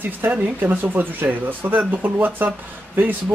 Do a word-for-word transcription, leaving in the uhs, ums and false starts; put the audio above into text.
ثاني كما سوف تشاهد. أستطيع الدخول الواتساب، فيسبوك.